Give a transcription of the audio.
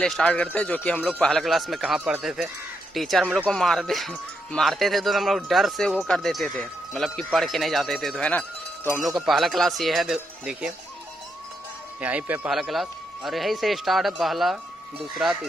Start करते हैं, जो कि हम लोग पहला क्लास में कहाँ पढ़ते थे। टीचर हम लोग को मारते थे तो हम लोग डर से वो कर देते थे, मतलब कि पढ़ के नहीं जाते थे, तो है ना। तो हम लोग का पहला क्लास ये है, देखिए यहीं पे पहला क्लास, और यहीं से स्टार्ट है पहला, दूसरा, तीसरा।